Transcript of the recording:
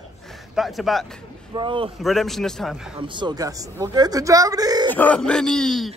Back to back. Bro. Redemption this time. I'm so gassed. We're going to Germany! Germany!